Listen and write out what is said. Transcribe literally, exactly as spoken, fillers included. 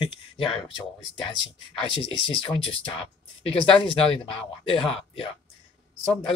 Yeah, I was always dancing. I just, is this going to stop? Because that is not in the manhwa. Yeah, yeah. Some.